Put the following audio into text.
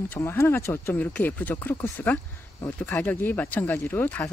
정말 하나같이 어쩜 이렇게 예쁘죠, 크로커스가. 이것도 가격이 마찬가지로